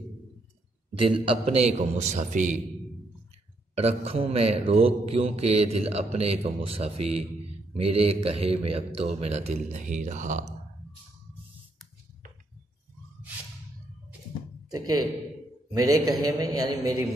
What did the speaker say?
दिल अपने को मुसहफ़ी, रखूँ मैं रोक क्यों के दिल अपने को मुसहफ़ी, मेरे कहे में अब तो मेरा दिल नहीं रहा। देखिए, मेरे कहे में यानी मेरी।